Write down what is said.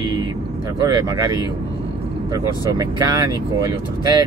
Percorrere magari un percorso meccanico, elettrotecnico.